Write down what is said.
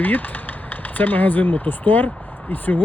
Привіт! Це магазин Мотостор. І сьогодні.